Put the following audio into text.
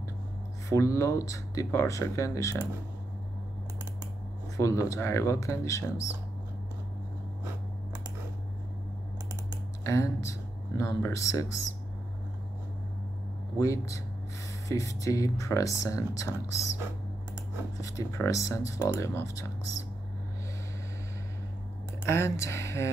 Full load departure condition, full load arrival conditions, and number 6 with 50% tanks, 50% volume of tanks. And